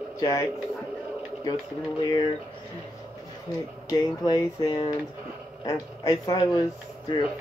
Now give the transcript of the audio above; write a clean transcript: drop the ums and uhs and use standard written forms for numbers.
Jack's Goat Simulator gameplays, and I thought it was 3 or